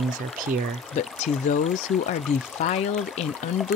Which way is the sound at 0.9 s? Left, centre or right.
Left.